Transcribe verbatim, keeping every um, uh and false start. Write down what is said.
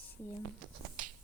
Сім.